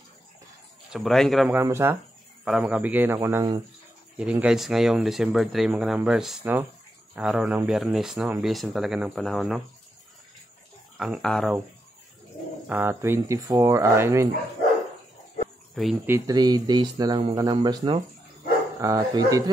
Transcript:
So burahin ko lang mga numbers ha, para makabigay na ako ng hearing guides ngayong December 3 mga numbers, no? Araw ng Biyernes, no? Ang bilis talaga ng panahon, no? Ang araw. 24, I mean 23 days na lang mga numbers, no? 23.